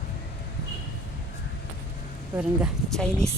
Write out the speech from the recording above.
பாருங்க, சைனீஸ்.